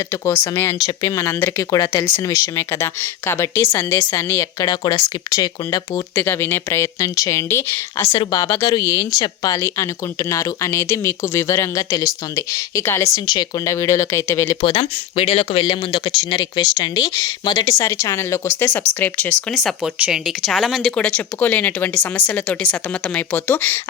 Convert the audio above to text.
కోసమే అని చెప్పి మనందరికీ కూడా తెలిసిన విషయమే కదా. కాబట్టి సందేశాన్ని ఎక్కడా కూడా స్కిప్ చేయకుండా పూర్తిగా వినే ప్రయత్నం చేయండి. అసలు బాబాగారు ఏం చెప్పాలి అనుకుంటున్నారు అనేది మీకు వివరంగా తెలుస్తుంది. ఇక ఆలస్యం చేయకుండా వీడియోలోకి అయితే వెళ్ళిపోదాం. వీడియోలోకి వెళ్ళే ముందు ఒక చిన్న రిక్వెస్ట్ అండి. మొదటిసారి ఛానల్లోకి వస్తే సబ్స్క్రైబ్ చేసుకుని సపోర్ట్ చేయండి. ఇక చాలామంది కూడా చెప్పుకోలేనటువంటి సమస్యలతోటి సతమతమైపోతూ